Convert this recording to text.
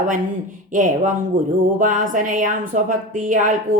ഏവം ഗുരൂപാസനയാം സ്വഭക്തിയാൽ.